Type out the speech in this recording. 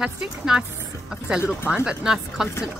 Fantastic, nice, I could say little climb, but nice constant.